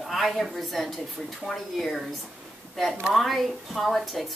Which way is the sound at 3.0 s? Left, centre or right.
Centre.